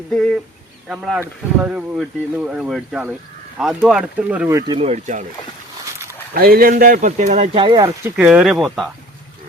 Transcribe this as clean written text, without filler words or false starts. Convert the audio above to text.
ഇത് നമ്മളെ അടുത്തുള്ളൊരു വീട്ടിൽ നിന്ന് മേടിച്ചാണ്, അതും അടുത്തുള്ളൊരു വീട്ടിൽ നിന്ന് മേടിച്ചാണ്. അതിലെന്താ പ്രത്യേകത വെച്ചാൽ ഇറച്ചി കേറിയ പോത്താ.